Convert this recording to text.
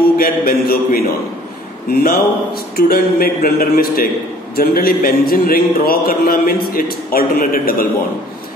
get benzoquinone. Now student make blunder mistake. Generally benzene ring draw karna means it's alternated double bond.